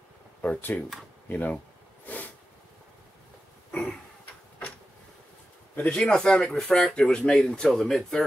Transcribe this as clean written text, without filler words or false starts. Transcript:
or two, you know. But the Genothermic Refractor was made until the mid-30s.